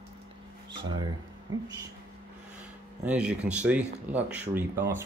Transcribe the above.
So, oops. As you can see, luxury bathroom.